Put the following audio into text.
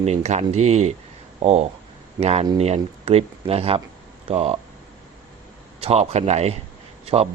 หนึ่งคันที่โอ้งานเนียนกริบนะครับ ก็ ชอบคันไหนชอบ